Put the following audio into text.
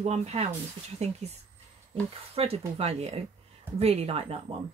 £1, which I think is incredible value. Really like that one.